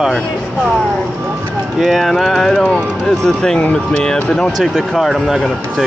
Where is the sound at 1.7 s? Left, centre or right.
Centre.